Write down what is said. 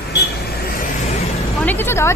অনেক কিছু দেওয়া।